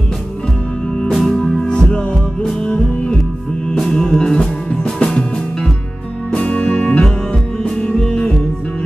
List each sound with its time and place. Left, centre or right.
1.1 s music: centre